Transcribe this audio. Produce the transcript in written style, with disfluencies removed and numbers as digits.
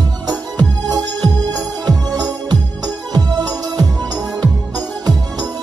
(no speech)